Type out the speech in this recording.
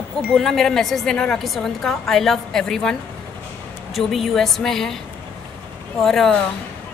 आपको बोलना, मेरा मैसेज देना राखी सावंत का, I love everyone जो भी यूएस में है। और।